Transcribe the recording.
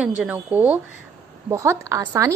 व्यंजनों को बहुत आसानी।